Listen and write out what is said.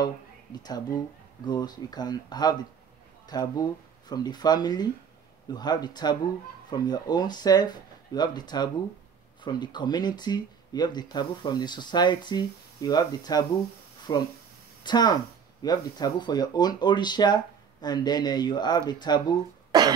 The taboo goes. You can have the taboo from the family, you have the taboo from your own self, you have the taboo from the community, you have the taboo from the society, you have the taboo from town, you have the taboo for your own orisha, and then you have the taboo.